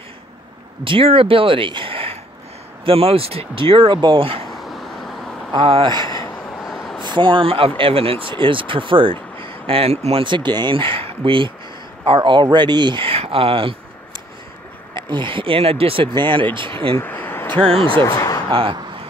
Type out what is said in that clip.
Durability. The most durable form of evidence is preferred. And once again, we are already in a disadvantage in terms of